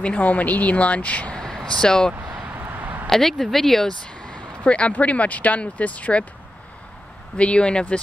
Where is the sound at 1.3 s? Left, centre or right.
Centre.